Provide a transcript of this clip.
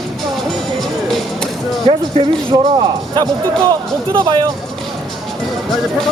계속 데미지 줘라. 자, 목 뜯고, 목 뜯어봐요.